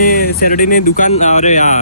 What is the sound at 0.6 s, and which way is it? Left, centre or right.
Speech, left.